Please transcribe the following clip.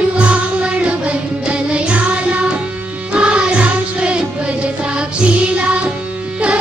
आपण वंदन याला, हा राष्ट्रध्वज साक्षीला.